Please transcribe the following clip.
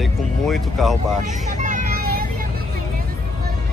Aí com muito carro baixo.